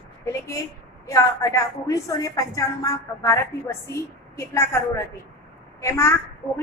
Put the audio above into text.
એટલે કે 1995માં ભારતની વસ્તી કેટલા કરોડ હતી? એમાં.